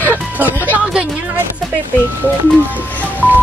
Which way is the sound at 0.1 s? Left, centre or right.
Right.